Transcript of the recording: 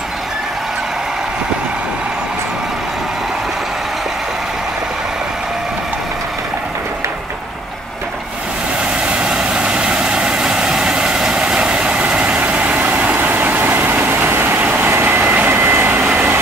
(no speech)